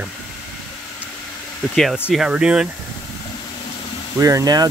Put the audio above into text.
Okay, let's see how we're doing. We are now